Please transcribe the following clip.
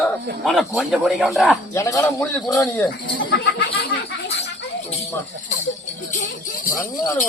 ஆனா கொஞ்சம் குடிக்கன்றா. எனக்கு வேணா முடிஞ்சு குடுறா நீ. சும்மா.